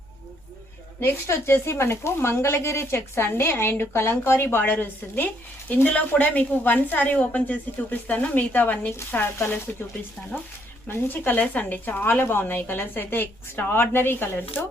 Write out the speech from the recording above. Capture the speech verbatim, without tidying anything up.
Next వచ్చేసి మనకు Mangalagiri checks అండి. అండ్ కలంకారీ బార్డర్ వస్తుంది. ఇందులో కూడా మీకు one sorry open చేసి చూపిస్తాను, మిగతా అన్ని కలర్స్ చూపిస్తాను. మంచి కలర్స్ అండి, చాలా బాగున్నాయి కలర్స్ అయితే, ఎక్స్ట్రాడినరీ కలర్స్.